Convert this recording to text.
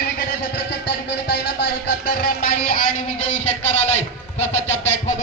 Wicket क्षेत्ररक्षक त्या ठिकाणी तैनात आहे. तर रन नाही आणि विजयी षटकार आलाय प्रसादच्या बॅटमधून.